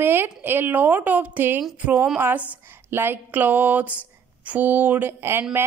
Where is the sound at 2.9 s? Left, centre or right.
Right.